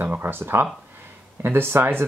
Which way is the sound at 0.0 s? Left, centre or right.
Right.